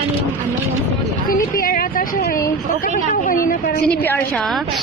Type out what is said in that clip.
Sini-PR ata siya eh. Pagkakita ko kanina parang Sini-PR siya?